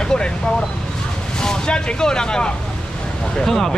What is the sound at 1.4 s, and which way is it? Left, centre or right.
Speech, left.